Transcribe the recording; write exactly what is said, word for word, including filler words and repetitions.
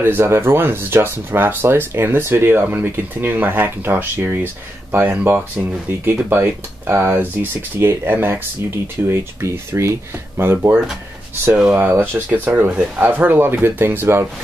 What is up, everyone? This is Justin from AppSlice, and in this video I'm going to be continuing my Hackintosh series by unboxing the Gigabyte uh, Z sixty-eight M X U D two H B three motherboard. So uh, let's just get started with it. I've heard a lot of good things about